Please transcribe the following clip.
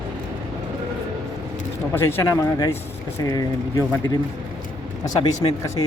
So pasensya na mga guys kasi medyo madilim. Nasa basement kasi.